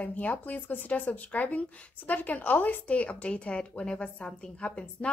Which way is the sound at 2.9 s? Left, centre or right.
Left.